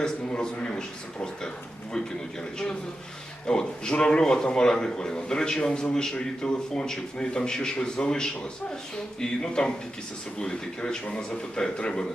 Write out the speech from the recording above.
Ну, ми розуміли, що це просто як викинуті речі. От, Журавльова Тамара Григорівна. До речі, я вам залишу її телефончик, в неї там ще щось залишилось. Хорошо. І ну там якісь особливі такі речі, вона запитає, треба не.